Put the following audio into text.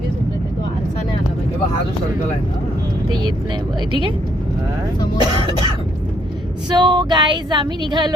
तो आरसा नाही आला पाहिजे. हे बघ, हा जो सर्कल आहे ना. ते येत नाही, ठीक आहे. हा? समोर. सो गाईज, आम्ही निघालो.